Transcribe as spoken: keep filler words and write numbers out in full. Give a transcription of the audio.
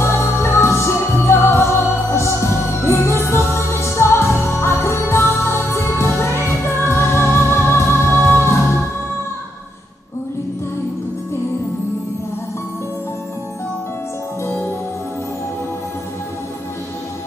Люблю, шепнешь, и безумной мечтой, окрыленной к тебе приду. Улетаю, как в первый раз.